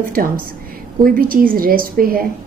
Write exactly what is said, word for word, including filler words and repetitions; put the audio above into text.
Terms, कोई भी चीज़ rest पे है।